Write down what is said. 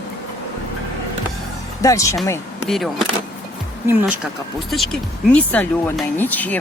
Дальше мы берем немножко капусточки, не соленой, ничем.